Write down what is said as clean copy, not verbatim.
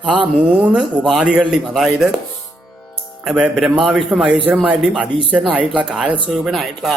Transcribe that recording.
ആ മൂന്ന് ഉപാധികളുടെയും, അതായത് ബ്രഹ്മാവിഷ്ണു മഹേശ്വരന്മാരുടെയും അതീശ്വരനായിട്ടുള്ള കാലസ്വരൂപനായിട്ടുള്ള